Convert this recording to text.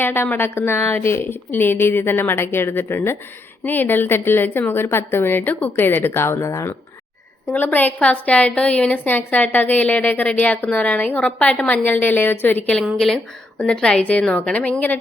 ഇലയട മടക്കുന്ന ആ ഒരു രീതിയിൽ തന്നെ മടക്കി എടുത്തിട്ടുണ്ട്. ഇനി ഇഡലി തട്ടിൽ വെച്ച് നമുക്കൊരു 10 മിനിറ്റ് കുക്ക് ചെയ്തെടുക്കാവുന്നതാണ്. നിങ്ങൾ ബ്രേക്ക്ഫാസ്റ്റ് ആയിട്ടോ ഈവനിങ് സ്നാക്സ് ആയിട്ടൊക്കെ ഇലയുടെയൊക്കെ റെഡിയാക്കുന്നവരാണെങ്കിൽ ഉറപ്പായിട്ടും മഞ്ഞളുടെ ഇല വെച്ച് ഒരിക്കലെങ്കിലും ഒന്ന് ട്രൈ ചെയ്ത് നോക്കണേ. ഭയങ്കര